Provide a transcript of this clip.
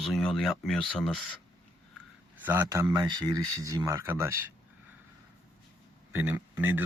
Uzun yol yapmıyorsanız zaten ben şehir işçiyim arkadaş. Benim nedir?